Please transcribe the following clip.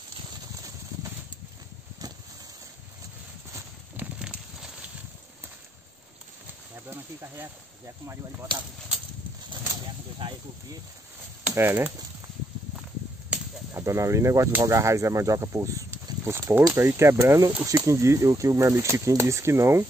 Quebrando aqui com a reca, com o marido de botar a reca do raiz por bicho. É, né? A dona Lina gosta de jogar a raiz da mandioca pros porcos aí, quebrando o Chiquinho, o que o meu amigo Chiquinho disse que não.